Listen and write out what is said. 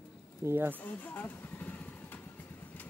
Yes.